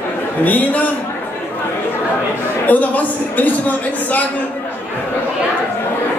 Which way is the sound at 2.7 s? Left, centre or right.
Left.